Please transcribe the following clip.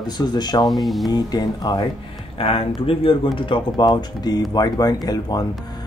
This is the Xiaomi Mi 10i, and today we are going to talk about the Widevine L1.